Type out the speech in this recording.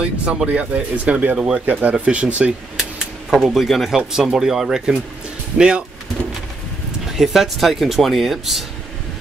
Somebody out there is going to be able to work out that efficiency. Probably going to help somebody, I reckon. Now, if that's taken 20 amps,